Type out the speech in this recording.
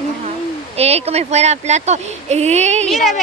Como si fuera plato. Mira, ve.